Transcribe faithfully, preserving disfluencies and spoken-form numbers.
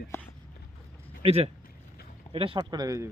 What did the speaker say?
এটা এটা শর্টকাটে হয়ে যাবে।